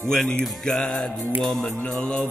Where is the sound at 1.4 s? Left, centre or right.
Centre.